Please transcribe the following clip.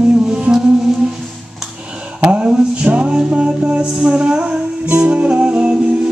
We were through. I was trying my best when I said I love you.